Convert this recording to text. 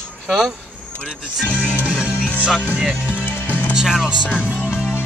Huh? What did the TV do at the beach? Suck dick. Channel surf.